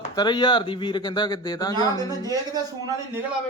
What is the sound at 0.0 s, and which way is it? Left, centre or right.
Speech, centre.